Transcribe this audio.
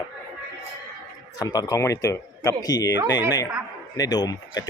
ขั้นตอนของมอนิเตอร์กับ PA ในโดมก็